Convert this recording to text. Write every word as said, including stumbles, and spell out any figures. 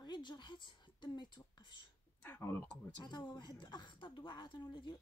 غير تجرحت الدم ما يتوقفش. لا حول ولا قوة. عطاوها واحد أخطر دواء، عطانا ولادي.